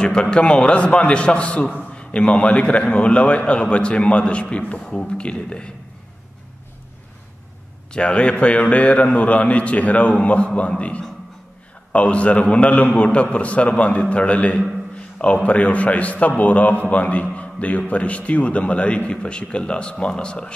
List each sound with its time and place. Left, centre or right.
0.0 s a man's voice: centre
7.9 s a man's voice: left